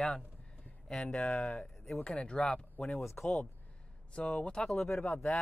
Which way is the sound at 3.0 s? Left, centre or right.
Left.